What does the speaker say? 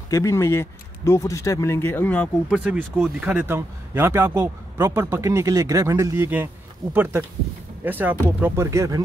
Cabin में ये 2 foot step मिलेंगे। अभी मैं आपको ऊपर से भी इसको दिखा देता हूँ। यहाँ पे आपको प्रॉपर पकड़ने के लिए ग्रैब हैंडल दिए गए हैं ऊपर तक, ऐसे आपको प्रॉपर ग्रैब handle.